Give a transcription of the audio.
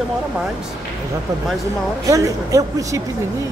Demora mais. Exatamente. Mas uma hora chega. Eu conheci Pininim.